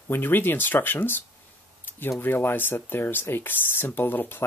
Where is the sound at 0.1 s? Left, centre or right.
Left.